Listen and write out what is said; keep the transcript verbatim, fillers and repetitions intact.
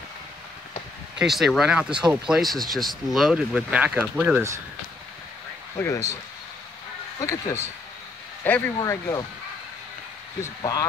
In case they run out, this whole place is just loaded with backup. Look at this. Look at this. Look at this. Everywhere I go, just bottles.